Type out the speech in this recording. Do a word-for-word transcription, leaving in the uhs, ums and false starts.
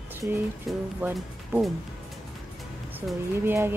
Three two one boom. So ये भी आ गया।